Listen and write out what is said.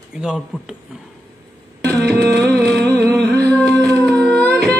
ಇದು ಔಟ್ಪುಟ್.